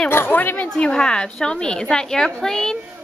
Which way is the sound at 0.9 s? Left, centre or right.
Centre.